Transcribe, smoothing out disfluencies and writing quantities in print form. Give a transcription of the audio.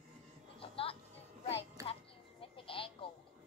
We cannot use red, we have to use mythic and gold.